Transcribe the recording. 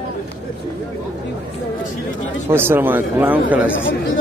والسلام عليكم. الله يعاونك العزيز.